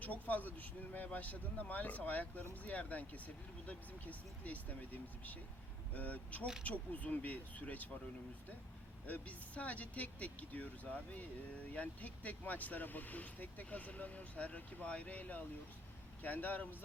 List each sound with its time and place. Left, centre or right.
0.0 s speech: left
9.0 s speech: left